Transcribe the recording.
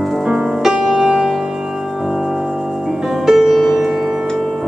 (no speech)